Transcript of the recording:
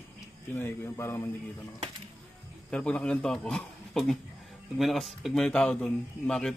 Pinay ko yan para naman di kita, no. Pero pag nakaganto ako, pag may tao doon, makita.